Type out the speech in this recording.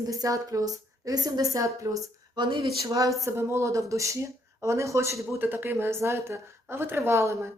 70+, 80+, вони відчувають себе молодо в душі, вони хочуть бути такими, знаєте, витривалими.